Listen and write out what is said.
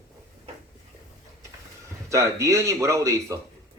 자, 니은이 뭐라고 돼 있어?